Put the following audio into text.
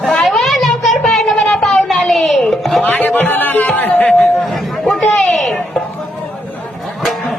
Bye वा, लवकर पाय ना म्हणा पाहून आले. मागे पडायला. कुठे आहे?